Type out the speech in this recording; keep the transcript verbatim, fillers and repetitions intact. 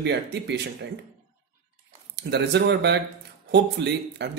Be at the patient end. The reservoir bag, hopefully at